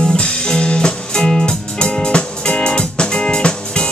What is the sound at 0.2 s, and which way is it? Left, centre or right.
Music, left.